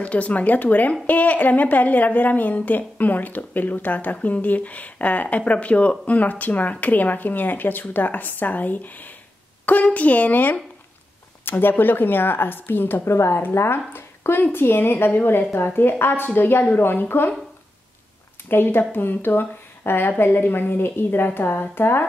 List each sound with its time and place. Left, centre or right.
0.0 s a woman's voice: left
13.1 s a woman's voice: left
13.4 s speech: left
13.9 s a sound: left
14.5 s speech: left
18.5 s speech: left